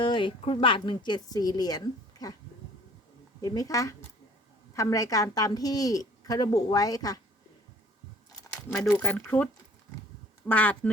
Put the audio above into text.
ยครุฑบาท174เหรียญค่ะ เห็นไหมคะ ทำรายการตามที่เขาระบุไว้ค่ะ มาดูกันครุฑ บาท